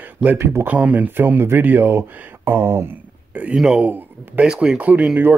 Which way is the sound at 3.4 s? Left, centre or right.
Centre.